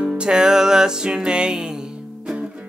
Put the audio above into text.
Tell us your name.